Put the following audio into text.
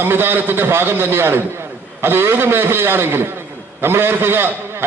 സംവിധാനത്തിന്റെ ഭാഗം തന്നെയാണിത്. അത് ഏത് മേഖലയാണെങ്കിലും നമ്മൾ ഓർക്കുക.